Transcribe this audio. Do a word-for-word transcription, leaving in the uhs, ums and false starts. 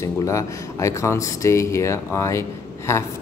Singular. I can't stay here. I have.